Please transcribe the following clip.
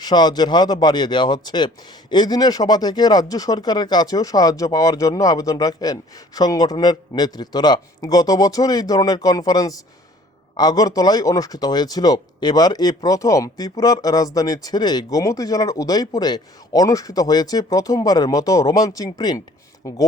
সাহায্যের হাত বাড়িয়ে দেওয়া হচ্ছে। এই দিনের সভা থেকে রাজ্য সরকারের কাছেও সাহায্য পাওয়ার জন্য আবেদন রাখেন সংগঠনের নেতৃত্বরা। গত বছর এই ধরনের কনফারেন্স আগরতলায় অনুষ্ঠিত হয়েছিল। এবার এই প্রথম ত্রিপুরার রাজধানী ছেড়ে গোমতী জেলার উদয়পুরে অনুষ্ঠিত হয়েছে প্রথমবারের মতো রোমাঞ্চিং প্রিন্ট।